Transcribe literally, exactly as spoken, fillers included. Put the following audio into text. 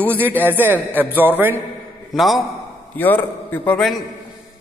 Use it as a absorbent. Now your peppermint.